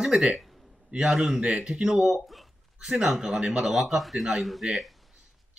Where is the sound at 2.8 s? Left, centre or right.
Centre.